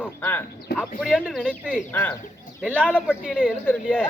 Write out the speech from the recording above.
அப்படி என்று நினைத்து வெள்ளாளப்பட்டியிலே எழுந்தருளிய.